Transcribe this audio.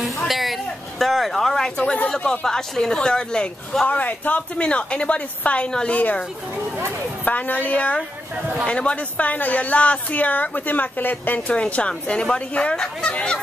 Third. Third. All right, so when to look out for Ashley in the third leg. All right, talk to me now. Anybody's final year? Final year? Anybody's final year? Last year with Immaculate entering champs. Anybody here?